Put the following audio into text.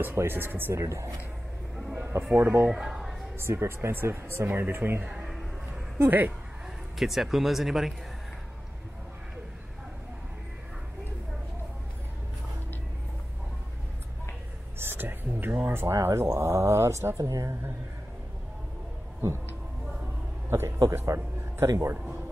This place is considered affordable, super expensive, somewhere in between. Ooh, hey, Kitsap Pumas, anybody? Stacking drawers. Wow, there's a lot of stuff in here. Okay, focus, pardon. Cutting board.